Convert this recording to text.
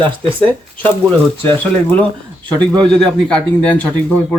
আসতেছে, সবগুলো হচ্ছে। আসলে এগুলো সঠিকভাবে যদি আপনি কাটিং দেন, সঠিকভাবে।